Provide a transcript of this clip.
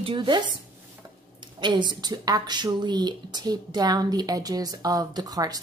Do this is to actually tape down the edges of the cards.